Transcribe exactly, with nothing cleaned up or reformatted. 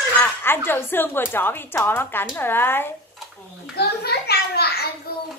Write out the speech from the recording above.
À, ăn trộm xương của chó bị chó nó cắn rồi đấy.